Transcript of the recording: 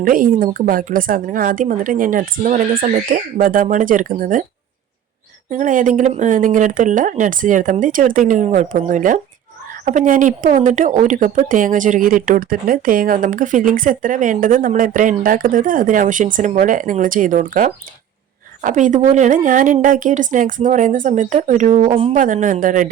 ഇനി നമുക്ക് ബാക്കിയുള്ള സാധനങ്ങൾ ആദ്യം വന്നിട്ട് ഞാൻ നട്ട്സ് എന്ന് പറയുന്ന സമയത്ത് ബദാമാണ് ചേർക്കുന്നത്. നിങ്ങൾ ഏതെങ്കിലും നിങ്ങളുടെ അടുത്തുള്ള നട്ട്സ് ചേർത്താൽ മതി, ചേർത്തില്ലെങ്കിലും കുഴപ്പമൊന്നുമില്ല. അപ്പം ഞാൻ ഇപ്പോൾ വന്നിട്ട് ഒരു കപ്പ് തേങ്ങ ചിരകിയത് ഇട്ട് കൊടുത്തിട്ടുണ്ട്. തേങ്ങ നമുക്ക് ഫില്ലിങ്സ് എത്ര വേണ്ടത്, നമ്മൾ എത്ര ഉണ്ടാക്കുന്നത് അതിനാവശ്യത്തിന് പോലെ നിങ്ങൾ ചെയ്ത് കൊടുക്കുക. അപ്പോൾ ഇതുപോലെയാണ് ഞാൻ ഉണ്ടാക്കിയ ഒരു സ്നാക്സ് എന്ന് പറയുന്ന സമയത്ത് ഒരു 9 എണ്ണം എന്താ റെഡി.